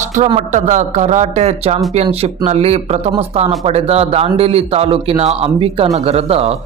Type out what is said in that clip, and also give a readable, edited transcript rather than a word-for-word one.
ರಾಷ್ಟ್ರಮಟ್ಟದ ಕರಾಟೆ ಚಾಂಪಿಯನ್ಶಿಪ್ನಲ್ಲಿ ಪ್ರಥಮ ಸ್ಥಾನ ಪಡೆದ ದಾಂಡೇಲಿ ತಾಲೂಕಿನ ಅಂಬಿಕಾನಗರದ.